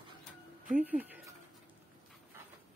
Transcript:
Видите?